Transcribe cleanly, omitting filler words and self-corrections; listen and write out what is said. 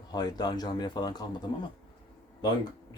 Hayır, daha önce hamile falan kalmadım ama. Lan.